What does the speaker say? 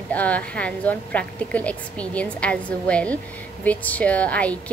Hands-on practical experience as well, which I